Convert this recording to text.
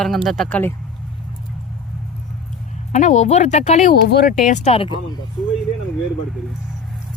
பாருங்க இந்த தக்காளி. ஆனால் ஒவ்வொரு தக்காளியும் ஒவ்வொரு டேஸ்ட்டாக இருக்குது. ஆமாங்கக்கா, சுவையிலே நமக்கு வேறுபாடு தெரியும்.